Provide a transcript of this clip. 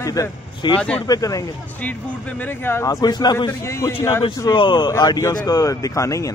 किधर street food पे करेंगे? स्ट्रीट फूड पे मेरे ख्याल से कुछ ना कुछ तो ऑडियंस को दिखाना ही है।